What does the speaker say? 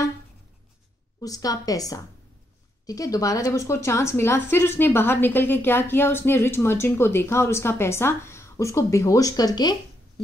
उसका पैसा। ठीक है, दोबारा जब उसको चांस मिला फिर उसने बाहर निकल के क्या किया, उसने रिच मर्चेंट को देखा और उसका पैसा उसको बेहोश करके।